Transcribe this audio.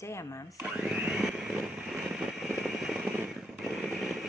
Ya, Mams.